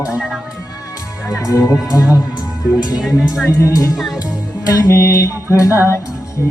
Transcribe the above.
โอ้ค่ำคืนนี้ ไม่มีเธอนั่งเคี